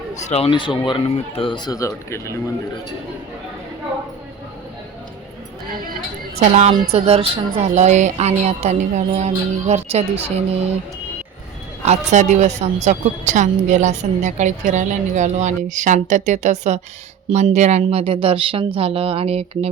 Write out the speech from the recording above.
श्रावणी सोमवार निमित्त सजावट केलेली मंदिराची. चला, आमचं दर्शन झालं आहे आणि आता निघालो आहे आम्ही घरच्या दिशेने. आजचा दिवस आमचा खूप छान गेला. संध्याकाळी फिरायला निघालो आणि शांततेत असं मंदिरांमध्ये दर्शन झालं आणि एक.